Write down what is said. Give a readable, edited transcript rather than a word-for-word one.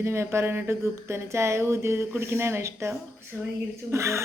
Cinema പറഞ്ഞിട്ട് ഗുപ്തന് ചായ ഊതി ഊതി കുടിക്കണാണ് ഇഷ്ടം. പക്ഷെ ഭയങ്കര ചൂടാണ്.